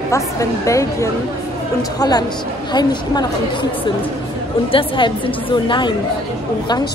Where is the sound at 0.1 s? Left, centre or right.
Centre.